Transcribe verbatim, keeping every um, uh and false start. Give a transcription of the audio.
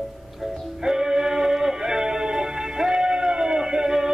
Hail, hail, hail, hail.